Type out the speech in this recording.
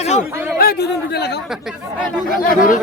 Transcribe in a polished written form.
গরু।